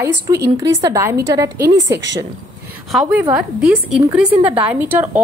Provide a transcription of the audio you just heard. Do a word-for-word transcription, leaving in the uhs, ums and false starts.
To increase the diameter at any section. However, this increase in the diameter